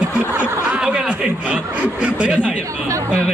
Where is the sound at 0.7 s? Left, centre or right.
Centre.